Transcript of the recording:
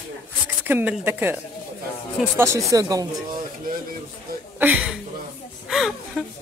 خصك تكمل داك 15 secondes.